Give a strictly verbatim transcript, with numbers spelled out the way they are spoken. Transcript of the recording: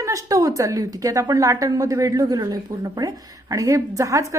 नष्ट होत चालली होती की आता आपण लाटांमध्ये वेढलो गेलेलो आहे पूर्णपणे आणि हे जहाज.